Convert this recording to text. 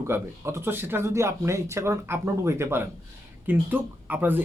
ঢুকাবে। অথচ সেটা যদি আপনি ইচ্ছা করেন আপনিও ঢুকাইতে পারেন, কিন্তু আপনার যে